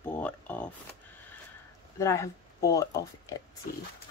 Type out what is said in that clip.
I have bought off Etsy.